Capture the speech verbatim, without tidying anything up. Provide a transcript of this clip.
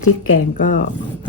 พริกแกงก็